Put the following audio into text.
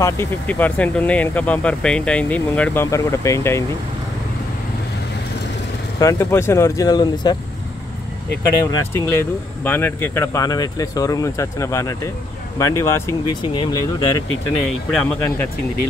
40-50% ఉన్నాయి. వెనక bumper paint అయింది, ముంగడి బంపర్ కూడా పెయింట్ అయింది. Front position original ఉంది సార్, ఎక్కడేం రస్టింగ్ లేదు. బానట్కి ఎక్కడ పాన పెట్టలే, షోరూమ్ నుంచి వచ్చిన బానటే. బండి వాషింగ్ బీషింగ్ ఏం లేదు, డైరెక్ట్ ఇట్లనే ఇప్పుడే అమ్మకానికి వచ్చింది.